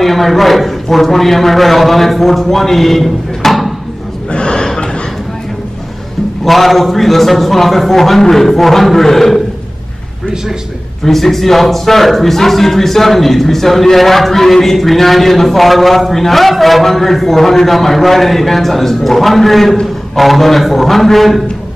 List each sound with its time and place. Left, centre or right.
0.0 s a man's voice: centre
4.3 s gasp: left
6.4 s a man's voice: centre
11.1 s a man's voice: centre